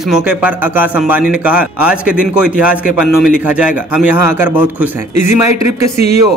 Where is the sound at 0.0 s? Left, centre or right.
Centre.